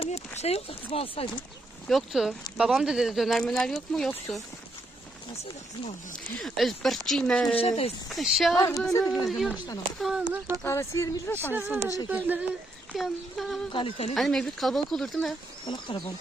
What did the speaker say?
Niye şey yok da kızım alsaydın. Yoktu. Babam da dedi döner möner yok mu? Yoktu. Alsaydın kızım alsaydın. Özberçime. Şey Şarbını Tanesi 20 lira, tanesi 15 şeker. Kaliteli. Anne Mevlüt kalabalık olur değil mi? Balık kalabalık.